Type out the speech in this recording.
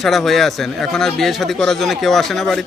ছাড়া হয়ে আছেন, এখন আর বিয়ে শাদী করার জন্য কেউ আসে না বাড়িতে?